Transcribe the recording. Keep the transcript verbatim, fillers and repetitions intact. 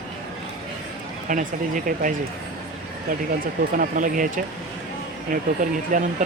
खाण्यासाठी जे काही पाहिजे त्या ठिकाणचं टोकन आपल्याला घ्यायचं आहे आणि टोकन घेतल्यानंतर.